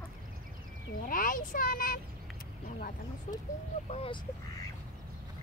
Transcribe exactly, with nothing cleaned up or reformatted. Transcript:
Tere, isane! Me vaatame sul linnupojasid.